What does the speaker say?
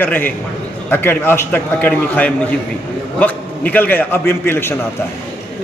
कर रहे हैं। अकेडमी आज तक अकेडमी कायम नहीं हुई, वक्त निकल गया, अब MP election आता है।